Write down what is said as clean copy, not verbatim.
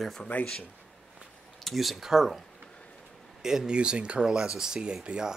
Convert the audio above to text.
Information using curl and using curl as a C API.